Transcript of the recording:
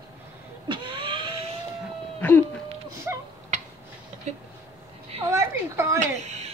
I might be crying.